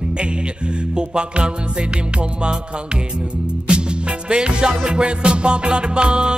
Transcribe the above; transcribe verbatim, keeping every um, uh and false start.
Hey, Papa Clarence said him come back again. Special request on popular demand.